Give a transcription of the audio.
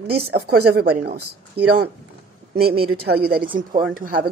This, of course, everybody knows. You don't need me to tell you that it's important to have a